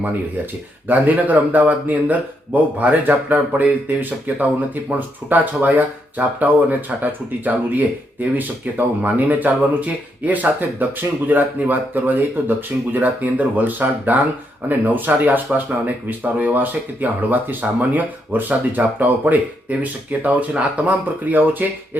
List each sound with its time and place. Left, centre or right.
0.9 s speech: right